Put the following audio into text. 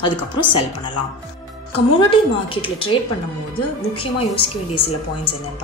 அதுக்கப்புறம் செல் பண்ணலாம். கமோடிட்டி மார்க்கெட்டில் ட்ரேட் பண்ணும்போது முக்கியமாக யோசிக்க வேண்டிய சில பாயிண்ட்ஸ் என்னென்னு.